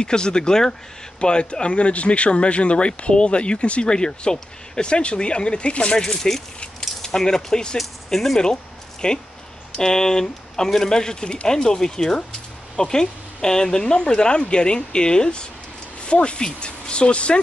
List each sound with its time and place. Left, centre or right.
0.0 s speech: left
3.9 s speech: left
5.9 s speech: left
7.7 s speech: centre
9.0 s speech: left